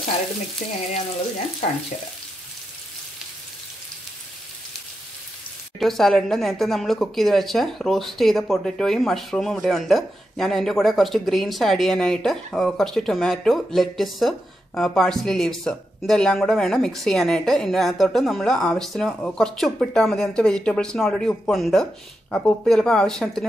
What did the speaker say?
Salad mixing എങ്ങനെയാണെന്നുള്ളത് ഞാൻ കാണിച്ചു തരാം. പൊട്ടറ്റോ സാലഡിന്റെ നേരത്തെ നമ്മൾ കുക്ക് ചെയ്ത് വെച്ച റോസ്റ്റ് ചെയ്ത പൊട്ടറ്റോയും മഷ്റൂമും ഇവിടെ ഉണ്ട്. ഞാൻ അതിന്റെ കൂടെ കുറച്ച് ഗ്രീൻസ് ആഡ് ചെയ്യാനായിട്ട് കുറച്ച് tomato, lettuce, parsley leaves ഇതെല്ലാം കൂടെ വേണം മിക്സ് ചെയ്യാനായിട്ട്. ഇതിനകത്തോട്ട് നമ്മൾ ആവശ്യത്തിന് കുറച്ച് ഉപ്പിട്ടാൽ മതി. എന്നിട്ട് വെജിറ്റബിൾസിന് ഓൾറെഡി ഉപ്പുണ്ട്. അപ്പോൾ ഉപ്പ് ചിലപ്പോൾ ആവശ്യത്തിന്.